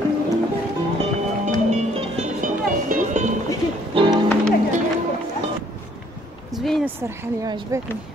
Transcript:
زوينة الصراحة اليوم، عجبتني.